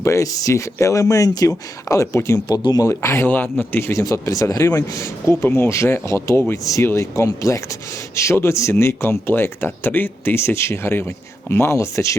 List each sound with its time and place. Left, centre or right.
0.0 s speech: left
1.5 s speech: left
2.5 s speech: left
2.8 s speech: left
3.2 s a man's voice: left
3.8 s speech: left
4.0 s speech: left
4.9 s speech: left